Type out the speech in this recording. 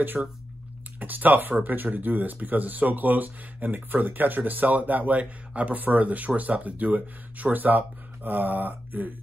Pitcher. It's tough for a pitcher to do this because it's so close, and for the catcher to sell it that way, I prefer the shortstop to do it. Shortstop,